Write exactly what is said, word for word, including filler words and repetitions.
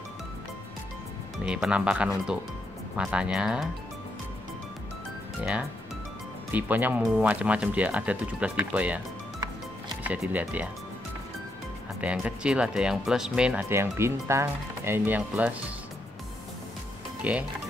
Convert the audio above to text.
Ini penampakan untuk matanya ya. Tipenya macam-macam dia, ada tujuh belas tipe ya. Bisa dilihat ya. Ada yang kecil, ada yang plus min, ada yang bintang. Ya, ini yang plus. Oke.